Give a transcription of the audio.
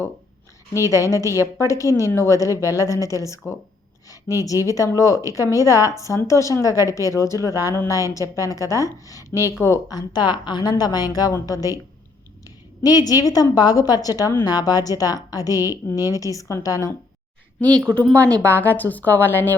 నీదైనది ఎప్పటికీ నిన్ను వదిలి వెళ్ళదని తెలుసుకో. నీ జీవితంలో ఇక మీద సంతోషంగా గడిపే రోజులు రానున్నాయని చెప్పాను కదా. నీకు అంతా ఆనందమయంగా ఉంటుంది. నీ జీవితం బాగుపరచటం నా బాధ్యత, అది నేను తీసుకుంటాను. నీ కుటుంబాన్ని బాగా చూసుకోవాలనే.